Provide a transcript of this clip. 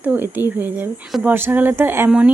তো এতেই হয়ে যাবে। বর্ষাকালে তো এমনই।